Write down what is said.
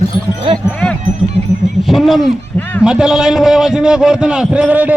సున్నం మధ్యలో లైన్లు పోయవలసిందిగా కోరుతున్నా. శ్రీధర్ రెడ్డి.